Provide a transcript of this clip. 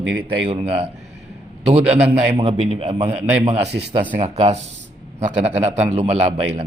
Dili tayo nga tungod anang naay mga assistance nga cash nga kana-kana tan lumalabay lang.